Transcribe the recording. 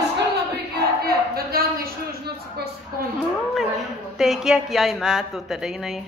Iš kur labai girdi, bet gal maišiau, žinot, su kuo skoniu. Tai kiek jai metų tada jinai?